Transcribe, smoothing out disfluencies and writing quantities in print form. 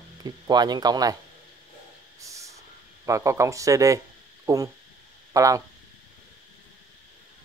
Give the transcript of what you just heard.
Qua những cổng này và có cổng CD ung balance.